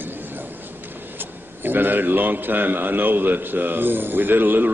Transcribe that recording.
You've been at it a long time. I know that we did a little